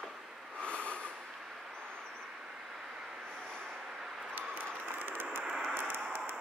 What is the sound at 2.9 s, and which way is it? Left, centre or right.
Vehicle, centre.